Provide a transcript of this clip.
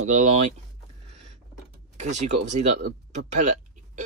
Not gonna lie, because you've got obviously like the propeller.